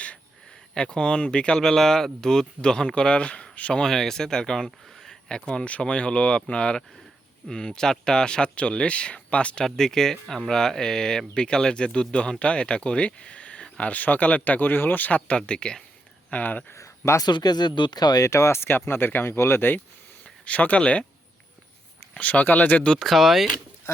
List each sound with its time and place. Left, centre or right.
0.7 s speech: centre
1.5 s speech: centre; by 3.8 s left
3.8 s speech: centre
5.5 s speech: left
9.6 s speech: centre; by 15.2 s left
15.3 s speech: centre
16.3 s speech: left
16.7 s a sound: left
18.2 s speech: left
18.6 s speech: left
20.2 s speech: left
22.2 s speech: left
23.0 s speech: centre